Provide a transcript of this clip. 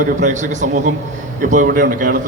ഒരു പ്രേക്ഷക സമൂഹം ഇപ്പോൾ ഇവിടെയുണ്ട്. കേരളത്തിൽ.